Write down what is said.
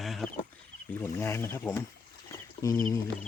ครับ มีผลงานนะครับผม นี่นี่นี่